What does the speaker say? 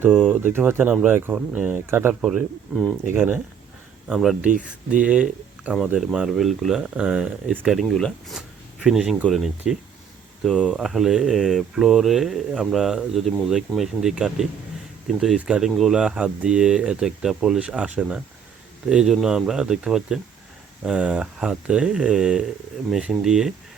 তো দেখতে পাচ্ছেন আমরা এখন কাটার পরে এখানে আমরা ডিস্ক দিয়ে আমাদের মার্বেলগুলা স্কার্টিংগুলা ফিনিশিং করে নিচ্ছি। তো আসলে ফ্লোরে আমরা যদি মোজাইক মেশিন দিয়ে কাটি, কিন্তু স্কার্টিংগুলা হাত দিয়ে এত একটা পলিশ আসে না। তো এই জন্য আমরা দেখতে পাচ্ছেন হাতে মেশিন দিয়ে।